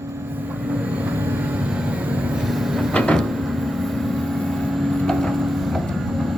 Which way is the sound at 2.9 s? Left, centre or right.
Centre.